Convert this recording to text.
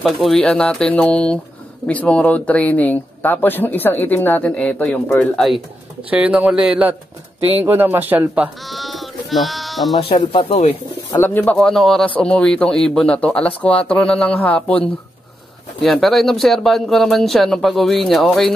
Pag-uwian natin nung mismong road training. Tapos yung isang itim natin, eto yung pearl eye. So yun ang ulelat. Tingin ko na masyal pa. No, namasyal pa to eh. Alam niyo ba kung anong oras umuwi itong ibon na to? Alas 4 na ng hapon. Yan, pero inobserbahan ko naman siya nung pag-uwi niya. Okay.